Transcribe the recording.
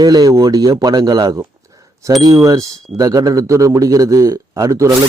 மேலே ஓடிய படங்களாகும். சரி வியூவர்ஸ், இந்த கண்டனத்துடன் முடிகிறது. அடுத்த ஒரு நல்ல.